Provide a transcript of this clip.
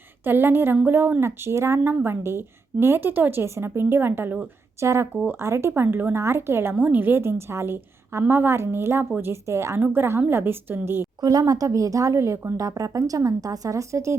తెల్లని రంగులో ఉన్న క్షీరాన్నం వండి నేతితో చేసిన పిండి వంటలు, చెరకు, అరటి పండ్లు, నారికేళము నివేదించాలి. అమ్మవారిని ఇలా పూజిస్తే అనుగ్రహం లభిస్తుంది. కులమత భేదాలు లేకుండా ప్రపంచమంతా సరస్వతి.